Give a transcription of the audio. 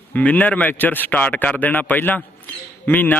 Manner mixture start کر دینا پہلاں مہینہ۔